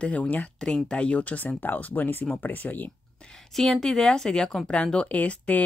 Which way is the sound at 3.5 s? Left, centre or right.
Centre.